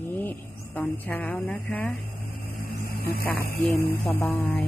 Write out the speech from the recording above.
นี้ตอนเช้านะคะ อากาศเย็นสบาย